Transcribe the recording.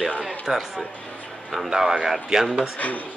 Levantarse. Andaba gateando así.